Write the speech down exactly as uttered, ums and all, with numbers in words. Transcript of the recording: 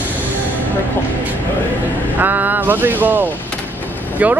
덜컥. 아, 맞아, 이거. 여러.